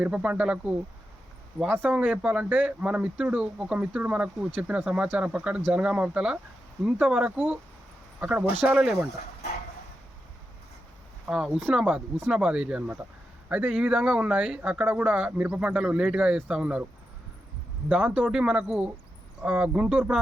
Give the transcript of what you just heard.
మిరప పంటలకు వాస్తవంగా చెప్పాలంటే మన మిత్రుడు, ఒక మిత్రుడు మనకు చెప్పిన సమాచారం ప్రకారం జనగామ అవతల ఇంతవరకు అక్కడ వర్షాలే లేవంట. హుస్నాబాద్ ఏరియా అనమాట. అయితే ఈ విధంగా ఉన్నాయి. అక్కడ కూడా మిరప పంటలు లేట్గా వేస్తూ ఉన్నారు. దాంతో మనకు గుంటూరు.